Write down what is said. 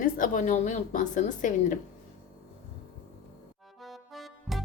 Abone olmayı unutmazsanız sevinirim.